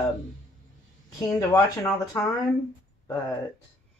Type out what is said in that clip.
keen to watching all the time, but.